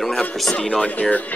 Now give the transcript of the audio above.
Don't have Christine on here.